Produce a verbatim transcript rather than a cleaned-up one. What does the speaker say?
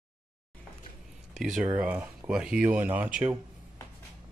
These are uh, guajillo and ancho.